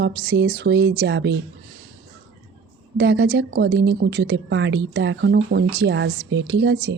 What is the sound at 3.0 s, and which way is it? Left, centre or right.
Speech, right.